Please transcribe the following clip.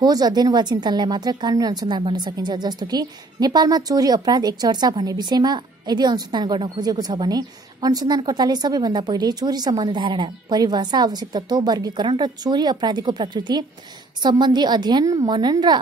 खोज, अध्ययन वा चिन्तनलाई मात्र कानुनी अनुसन्धान भन्न सकिन्छ। जस्तो कि नेपालमा चोरी अपराध एक चर्चा भन्ने विषयमा यदि अनुसन्धान गर्न खोजेको छ भने अनुसन्धानकर्ताले सबैभन्दा पहिले चोरी सम्बन्धी धारणा, परिभाषा, आवश्यक तत्व, वर्गीकरण र चोरी अपराधीको प्रकृति सम्बन्धी अध्ययन, मनन र।